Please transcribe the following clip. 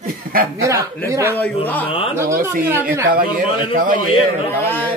Mira, mira. ¿Le puedo ayudar? Normal. No, sí, mira, es caballero, es caballero, es caballero.